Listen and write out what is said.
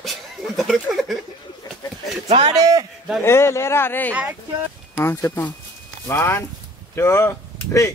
ఏ లేరా రే. చెప్పు. 1 2 3.